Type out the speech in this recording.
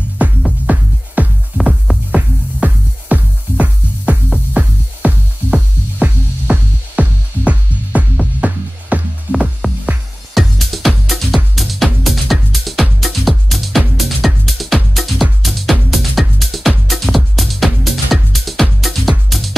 (no speech)